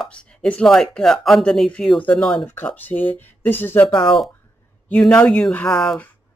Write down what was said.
It's like underneath you of the Nine of Cups here. This is about, you know, you have